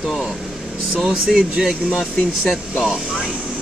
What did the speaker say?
ソーセージエッグマフィンセット。